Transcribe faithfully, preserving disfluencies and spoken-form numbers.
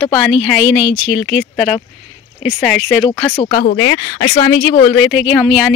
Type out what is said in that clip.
तो पानी है ही नहीं झील की तरफ, इस साइड से रूखा सूखा हो गया। और स्वामी जी बोल रहे थे कि हम यहाँ।